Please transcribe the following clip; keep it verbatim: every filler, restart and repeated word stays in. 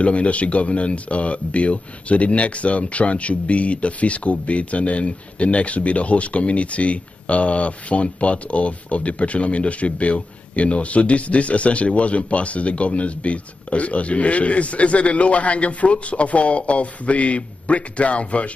Industry Governance uh, Bill. So the next um, tranche should be the fiscal bit, and then the next will be the host community uh, fund part of, of the Petroleum Industry Bill. You know, so this, this essentially what's been passed is the governance bit, as, as you mentioned. Is, is it the lower hanging fruit of all of the breakdown version?